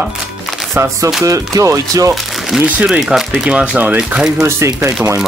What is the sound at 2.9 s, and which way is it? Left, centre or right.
Speech, centre.